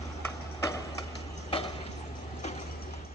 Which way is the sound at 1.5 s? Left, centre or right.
Centre.